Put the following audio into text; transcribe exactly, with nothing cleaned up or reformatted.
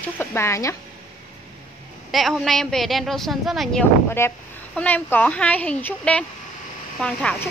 Trúc Phật Bà nhá. Đây, hôm nay em về đen Rosen rất là nhiều và đẹp. Hôm nay em có hai hình trúc đen, hoàng thảo trúc.